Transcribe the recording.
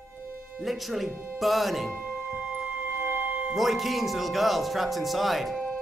Literally burning. Roy Keane's little girl's trapped inside.